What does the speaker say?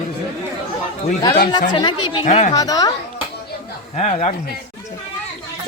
দারুণ লাগছে নাকি পিকনিক খাওয়া দাওয়া? হ্যাঁ, দারুণ হয়েছে।